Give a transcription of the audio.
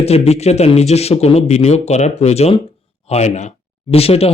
বিক্রেতার নিজস্ব কোনো বিনিয়োগ করার প্রয়োজন হয় না। বিষয়টা।